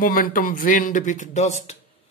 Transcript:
Momentum wind with dust.